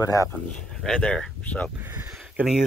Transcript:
What happens right there. So gonna use